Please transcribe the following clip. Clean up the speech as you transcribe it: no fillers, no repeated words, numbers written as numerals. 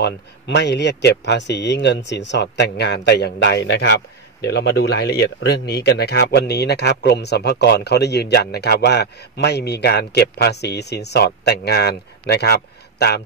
ไม่เรียกเก็บภาษีเงินสินสอดแต่งงานแต่อย่างใดนะครับ เดี๋ยวเรามาดูรายละเอียดเรื่องนี้กันนะครับ วันนี้นะครับกรมสรรพากรเขาได้ยืนยันนะครับว่าไม่มีการเก็บภาษีสินสอดแต่งงานนะครับ ตาม